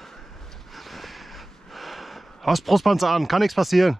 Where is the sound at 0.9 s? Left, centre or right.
Centre.